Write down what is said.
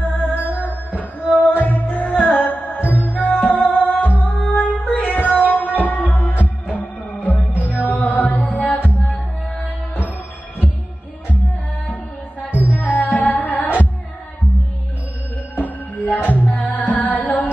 คอยเกื้อจนนอนไม่ลง ก่อนนอนหลับฝัน คิดถึงกันสัก3 นาที หลับตาลง